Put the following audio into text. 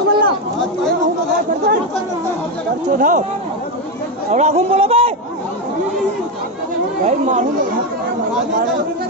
और आगू बोलो भाई। भाई मारू।